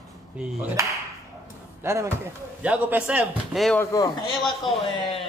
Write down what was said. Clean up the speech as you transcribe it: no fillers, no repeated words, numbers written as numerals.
Iya. Oke. Dadah maki. Jago PSM. Ewako. Ewako.